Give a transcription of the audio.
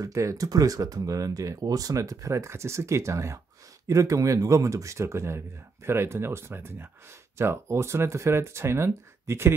때 듀플렉스 같은 거는 이제 오스테나이트, 페라이트 같이 섞여 있잖아요. 이럴 경우에 누가 먼저 부식될 거냐, 페라이트냐, 오스테나이트냐. 자, 오스테나이트, 페라이트 차이는 니켈이